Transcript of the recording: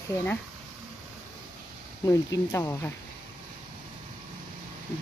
เคนะ หมื่นกินต่อค่ะ